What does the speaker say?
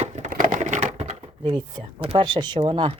Дивіться, по-перше, що вона.